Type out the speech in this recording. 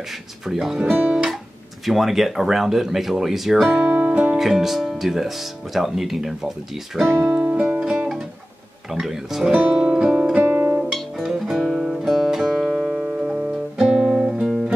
It's pretty awkward. If you want to get around it and make it a little easier, you can just do this without needing to involve the D string. But I'm doing it this way.